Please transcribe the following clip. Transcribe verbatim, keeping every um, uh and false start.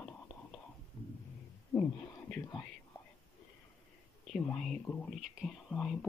Да, да, да. Где мои, мои, где мои игрулечки, мои.